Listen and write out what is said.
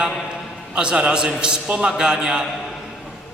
A zarazem wspomagania.